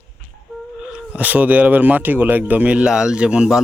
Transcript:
Saudi আরবের মাটিগুলো একদমই লাল, যেমন বালু।